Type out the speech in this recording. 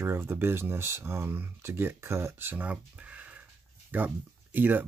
Of the business to get cuts, and I got eat up.